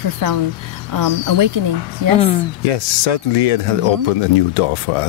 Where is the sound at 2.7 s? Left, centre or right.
Left.